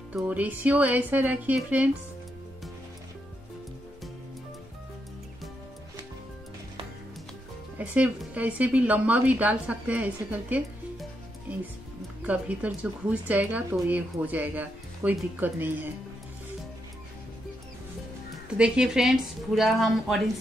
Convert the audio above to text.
तो रेशियो ऐसा रखिए फ्रेंड्स, ऐसे ऐसे भी लंबा भी डाल सकते हैं, ऐसे करके इसका भीतर जो घुस जाएगा तो ये हो जाएगा, कोई दिक्कत नहीं है। तो देखिए फ्रेंड्स, पूरा हम ऑरेंज।